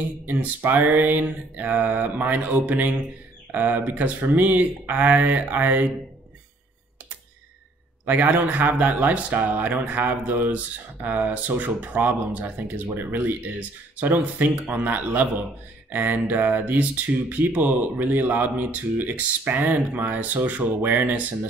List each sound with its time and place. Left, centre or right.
0.3 s speech: right
8.0 s speech: right